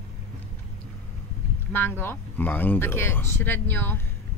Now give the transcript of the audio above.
Mango. Mango. Takie średnio.